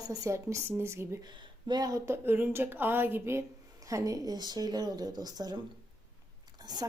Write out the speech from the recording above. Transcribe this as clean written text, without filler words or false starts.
Serpmişsiniz gibi veyahut da örümcek ağı gibi hani şeyler oluyor dostlarım.